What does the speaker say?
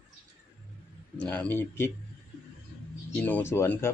มีพริก ขี้หนูสวนครับ